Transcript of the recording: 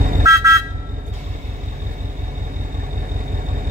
(no speech)